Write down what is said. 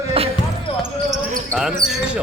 난 슛이.